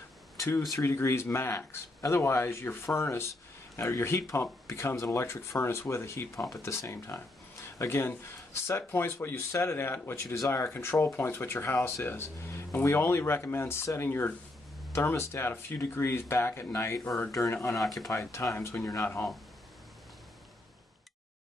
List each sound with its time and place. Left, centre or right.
0.6 s speech: left
10.2 s speech: left
17.7 s speech: centre
18.1 s speech: left